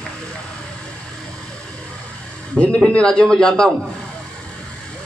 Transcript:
भिन्न भिन्न राज्यों में जाता हूँ।